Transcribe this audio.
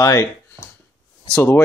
All right. So the way